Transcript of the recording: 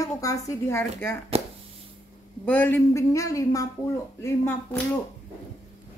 Aku kasih di harga belimbingnya 50, 50.